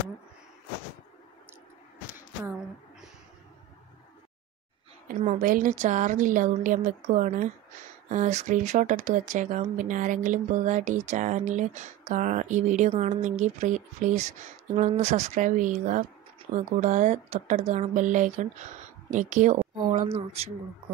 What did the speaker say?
എന്റെ മൊബൈലിന് ചാർജില്ല, അതുകൊണ്ട് ഞാൻ വെക്കുവാണ്. സ്ക്രീൻഷോട്ട് എടുത്ത് വെച്ചേക്കാം. പിന്നെ ആരെങ്കിലും പുതുതായിട്ട് ഈ ചാനൽ ഈ വീഡിയോ കാണുന്നെങ്കിൽ പ്ലീസ് നിങ്ങളൊന്ന് സബ്സ്ക്രൈബ് ചെയ്യുക. കൂടാതെ തൊട്ടടുത്ത് കാണുന്ന ബെല്ലൈക്കൺ ഞെക്കി ഓളെന്ന ഓപ്ഷൻ കൊടുക്കുക.